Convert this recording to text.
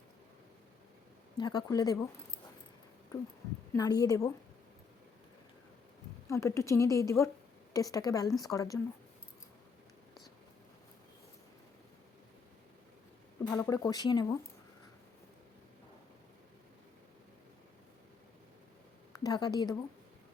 ঢাকা খুলে দেব, একটু নাড়িয়ে দেব, অল্প একটু চিনি দিয়ে দিব টেস্টটাকে ব্যালেন্স করার জন্য। একটু ভালো করে কষিয়ে নেব। ঢাকা দিয়ে দেবো।